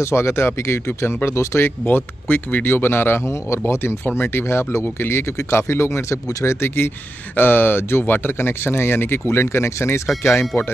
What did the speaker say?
स्वागत है आप ही के यूट्यूब चैनल पर। दोस्तों एक बहुत क्विक वीडियो बना रहा हूं और बहुत इन्फॉर्मेटिव है आप लोगों के लिए, क्योंकि काफ़ी लोग मेरे से पूछ रहे थे कि जो वाटर कनेक्शन है यानी कि कूलेंट कनेक्शन है, इसका क्या इंपॉर्टेंस।